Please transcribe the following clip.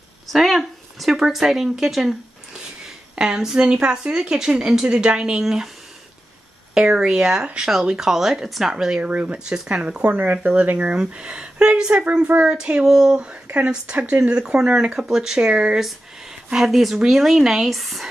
So yeah, super exciting kitchen. So then you pass through the kitchen into the dining area, shall we call it. It's not really a room, it's just kind of a corner of the living room. But I just have room for a table kind of tucked into the corner and a couple of chairs. I have these really nice